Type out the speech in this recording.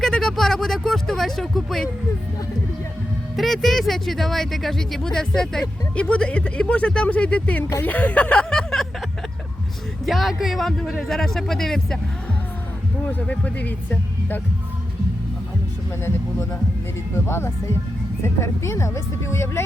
Така пара буде коштувати, щоб купити? 3000, давайте, кажіть, і буде все так. І може, там вже й дитинка є. Дякую вам дуже. Зараз ще подивимося. Боже, ви подивіться. Так. А ну, щоб мене не було, не відбивалася я. Це картина, ви собі уявляєте?